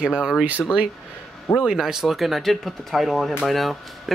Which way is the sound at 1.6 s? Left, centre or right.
Centre.